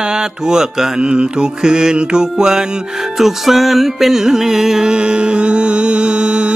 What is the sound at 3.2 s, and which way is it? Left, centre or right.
Music, centre.